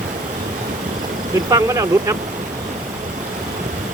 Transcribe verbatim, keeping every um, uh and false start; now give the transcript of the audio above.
ขึ้นฟังมาแล้วหลุดครับ